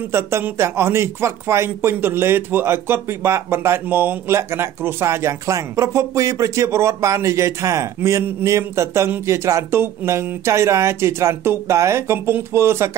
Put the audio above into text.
ទទឹងទាំងអស់នេះខ្វាត់ខ្វែងពេញទន្លេ ធ្វើឲ្យគាត់ពិបាកបណ្ដែតមងលក្ខណៈគ្រួសារយ៉ាងខ្លាំង។ ប្រភពពីប្រជាពលរដ្ឋបាននិយាយថា មាននាមទទឹងជាច្រើនទូក និងចៃរ៉ាជាច្រើនទូកដែរកំពុងធ្វើស